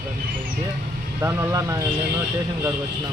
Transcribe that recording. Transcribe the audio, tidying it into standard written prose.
పోయింది. దానివల్ల నేను స్టేషన్ కాడికి వచ్చినాను.